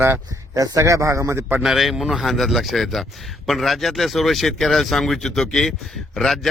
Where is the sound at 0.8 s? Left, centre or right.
Right.